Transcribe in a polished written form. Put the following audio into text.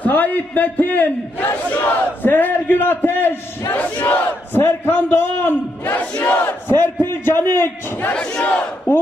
Sait Metin. Yaşıyor. Sehergül Ateş. Yaşıyor. Serkan Doğan. Yaşıyor. Serpil Canik. Yaşıyor.